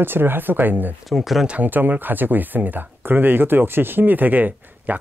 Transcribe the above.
설치를 할 수가 있는 좀 그런 장점을 가지고 있습니다. 그런데 이것도 역시 힘이 되게